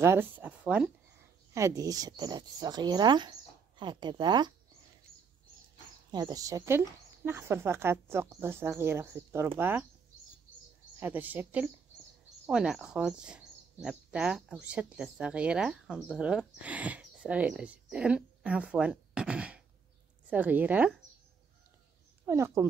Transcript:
غرس عفوا هذه الشتلات الصغيرة هكذا، هذا الشكل. نحفر فقط ثقبة صغيرة في التربة هذا الشكل، ونأخذ نبتة أو شتلة صغيرة، انظروا صغيرة جدا، عفوا صغيرة، ونقوم.